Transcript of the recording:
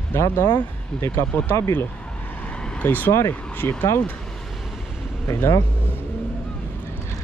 Da, da, decapotabilă. Că-i soare și e cald. Păi da.